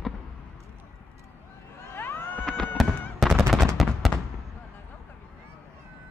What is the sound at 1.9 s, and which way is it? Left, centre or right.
Cat, left.